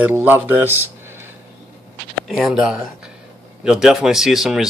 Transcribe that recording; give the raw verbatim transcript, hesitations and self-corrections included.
I love this, and uh, you'll definitely see some results.